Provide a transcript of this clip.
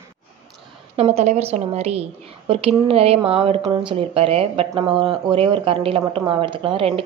நம்ம தலைவர் சொன்ன மாதிரி ஒரு கிண்ணம் நிறைய மாவு எடுக்கணும்னு சொல்லியிருப்பாரு. பட் நம்ம ஒரே ஒரு கரண்டியில் மட்டும் மாவு எடுத்துக்கலாம். ரெண்டு.